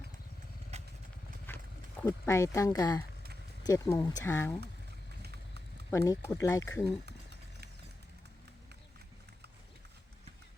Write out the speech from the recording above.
ขุดไปตั้งแต่7 โมงเช้า วันนี้ขุดไร่ครึ่ง